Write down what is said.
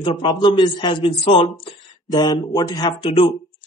If the problem has been solved, then what you have to do?